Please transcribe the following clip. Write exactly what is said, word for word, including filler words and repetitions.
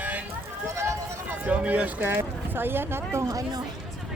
Show me your stand. So ayan na tong ano.